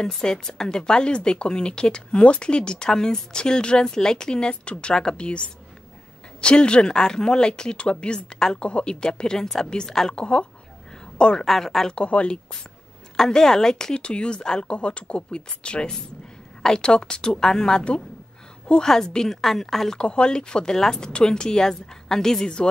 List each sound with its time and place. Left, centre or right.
0.0 s a woman's voice: centre
11.4 s speech: centre
11.9 s speech: left
13.1 s speech: centre
20.0 s speech: centre